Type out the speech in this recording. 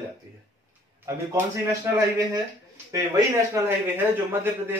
जाती है। अभी कौन सी नेशनल हाईवे है? तो वही नेशनल हाईवे है जो मध्य प्रदेश।